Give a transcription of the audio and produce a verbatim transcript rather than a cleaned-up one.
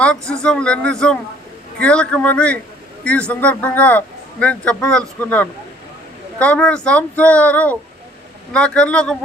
Marxism, Leninism కీలకమని ఈ సందర్భంగా నేను చెప్పదలుచుకున్నాను. కామ్రేడ్ సాంబశివరావు గారు నాకన్నా ఒక.